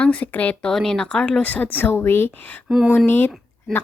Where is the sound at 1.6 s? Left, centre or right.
Left.